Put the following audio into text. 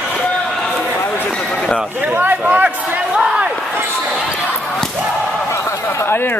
Oh, stay alive, Mark! Stay alive! I didn't.